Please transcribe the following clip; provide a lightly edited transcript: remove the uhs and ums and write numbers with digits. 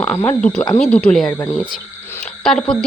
আমি দুটো লেয়ার বানিয়েছি। তারপর।